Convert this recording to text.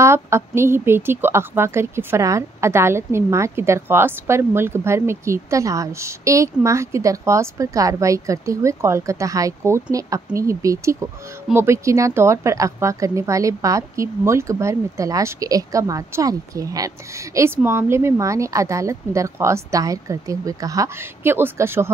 आप अपनी ही बेटी को अगवा करके फरार, अदालत ने मां की दरख्वास्त पर मुल्क भर में की तलाश। एक माह की दरख्वास्त पर कार्रवाई करते हुए कोलकाता हाई कोर्ट ने अपनी ही बेटी को मुबैना तौर पर अगवा करने वाले बाप की मुल्क भर में तलाश के अहकाम जारी किए हैं। इस मामले में मां ने अदालत में दरख्वास्त दायर करते हुए कहा कि उसका शौहर।